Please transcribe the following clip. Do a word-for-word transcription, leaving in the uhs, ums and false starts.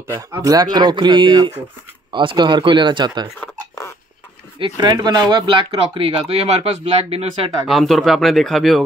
Black crockery आजकल हर कोई लेना चाहता है। एक ट्रेंड बना हुआ है ब्लैक क्रॉकरी का, तो ये हमारे पास black dinner set आ गया। आमतौर पे आपने देखा भी होगा।